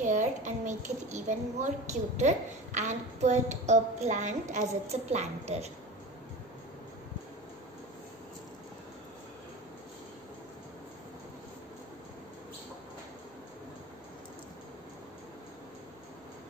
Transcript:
Chair and make it even more cuter and put a plant as it's a planter.